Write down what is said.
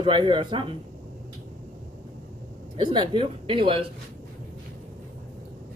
Right here or something. Isn't that cute? Anyways.